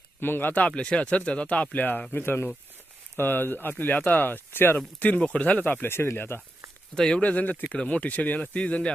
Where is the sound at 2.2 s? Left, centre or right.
Left.